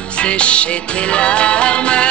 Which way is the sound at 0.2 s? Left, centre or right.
Left.